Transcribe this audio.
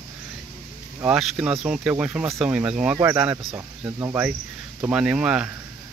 Eu acho que nós vamos ter alguma informação aí, mas vamos aguardar, né, pessoal? A gente não vai tomar nenhuma.